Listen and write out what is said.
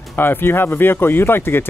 If you have a vehicle you'd like to get